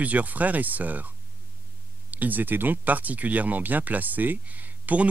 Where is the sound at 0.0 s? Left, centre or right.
Right.